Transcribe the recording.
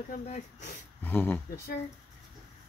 Come back. You sure?